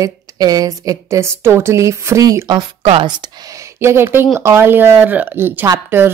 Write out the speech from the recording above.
It is totally free of cost. You're getting all your chapter